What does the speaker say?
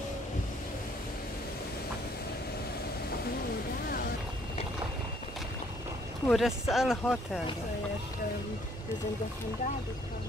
Oh, das ist alle Hotel. Achso, ja, stimmt. Wir sind ja von da gekommen.